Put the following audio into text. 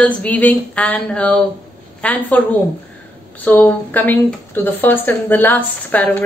Weaving and for whom. So coming to the first and the last paragraph.